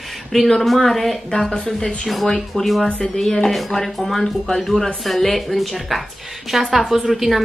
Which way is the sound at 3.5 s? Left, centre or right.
Centre.